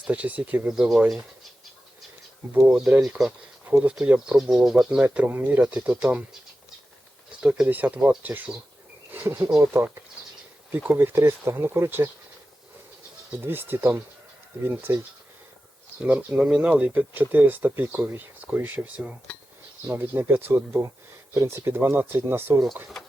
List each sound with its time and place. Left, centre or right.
0.0 s speech: centre
0.7 s speech: centre
2.6 s speech: centre
4.3 s speech: centre
5.0 s speech: right
7.4 s speech: centre
7.7 s speech: right
9.0 s insect: right
9.6 s speech: right
10.9 s speech: right
13.4 s speech: right
16.0 s speech: centre; by 22.5 s right